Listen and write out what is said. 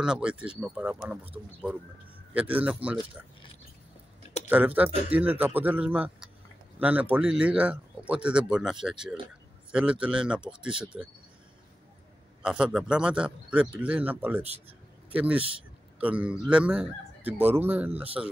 Να βοηθήσουμε παραπάνω από αυτό που μπορούμε, γιατί δεν έχουμε λεφτά. Τα λεφτά είναι το αποτέλεσμα να είναι πολύ λίγα, οπότε δεν μπορεί να φτιάξει έργα. Θέλετε, λέει, να αποκτήσετε αυτά τα πράγματα, πρέπει, λέει, να παλέψετε. Και εμείς τον λέμε ότι μπορούμε να σας